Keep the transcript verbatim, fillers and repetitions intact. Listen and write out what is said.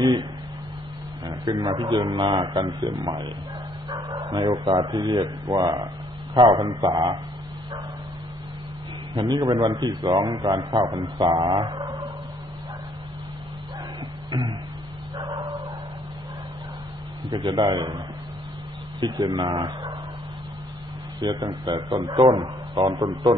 นี้ ขึ้นมาพิจารณากันเสียใหม่ ในโอกาสที่เรียกว่าเข้าพรรษา อันนี้ก็เป็นวันที่สองการเข้าพรรษา ก็จะได้ พิจารณา เสียตั้งแต่ต้นต้นตอนต้นต้น